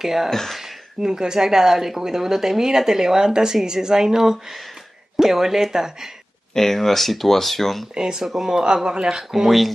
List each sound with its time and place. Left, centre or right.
0.0 s speech: centre
0.3 s speech: centre
0.6 s speech: centre
6.5 s speech: centre
7.9 s speech: centre